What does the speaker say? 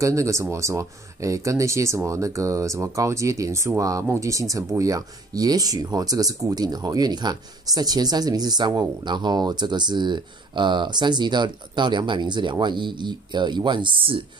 跟那个什么什么，跟那些什么那个什么高阶点数啊、梦境星辰不一样。也许齁，这个是固定的齁，因为你看在前30名是3.5万，然后这个是31到200名是2.1万，1.4万。